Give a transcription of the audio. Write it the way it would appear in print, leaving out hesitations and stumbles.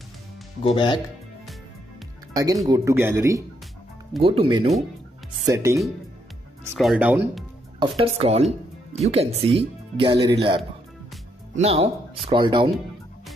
Go back. Again go to gallery. Go to menu, setting, scroll down. After scroll, you can see Gallery Lab. Now scroll down.